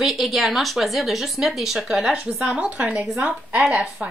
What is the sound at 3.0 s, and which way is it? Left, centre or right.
Speech, centre.